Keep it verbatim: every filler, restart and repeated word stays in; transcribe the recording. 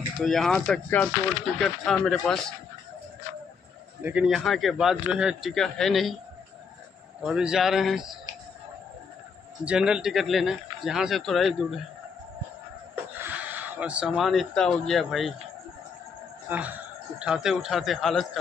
तो यहाँ तक का तो टिकट था मेरे पास, लेकिन यहाँ के बाद जो है टिकट है नहीं। तो अभी जा रहे हैं जनरल टिकट लेने, यहाँ से थोड़ा ही दूर है। और सामान इतना हो गया भाई, उठाते उठाते हालत।